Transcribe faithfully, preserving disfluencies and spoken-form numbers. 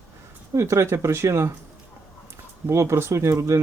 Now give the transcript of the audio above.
Ну і третя причина: було присутнє родинне.